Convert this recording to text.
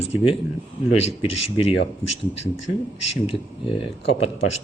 Gibi Logic bir işi bir yapmıştım çünkü. Şimdi kapat başla.